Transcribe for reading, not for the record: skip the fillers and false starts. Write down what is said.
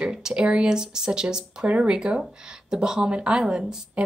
To areas such as Puerto Rico, the Bahamian Islands, and